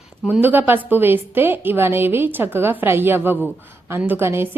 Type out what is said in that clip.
ముందుగా పసుపు వేస్తే ఇవనేవి చక్కగా ఫ్రై అవ్వవు, అందుకనేసి.